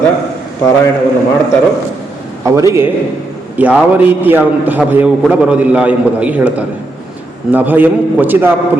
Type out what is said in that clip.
ಪಾರಾಯಣವನ್ನು ಮಾಡ್ತಾರೋ ಅವರಿಗೆ ಯಾವ ರೀತಿಯಾದಂತಹ ಭಯವೂ ಕೂಡ ಬರೋದಿಲ್ಲ ಎಂಬುದಾಗಿ ಹೇಳ್ತಾರೆ. ನಭಯಂ ಕ್ವಚಿದಾಪ್ನೋತಿ.